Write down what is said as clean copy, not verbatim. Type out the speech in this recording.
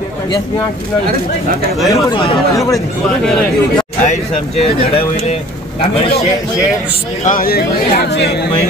आयज आमचे धड्या वयले.